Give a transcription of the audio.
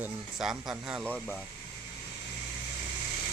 13,500 บาท